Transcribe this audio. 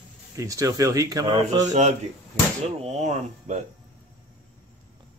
Can you still feel heat coming off of it? Subject. It's a little warm, but.